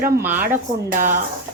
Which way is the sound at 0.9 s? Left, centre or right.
Right.